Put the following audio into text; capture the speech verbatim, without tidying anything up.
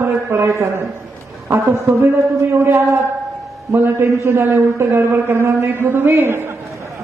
फरक पडायचा नाही. आता सभेला तुम्ही एवढे आलात, मला टेन्शन आलं, उलट गडबड करणार नाहीत ना तुम्ही?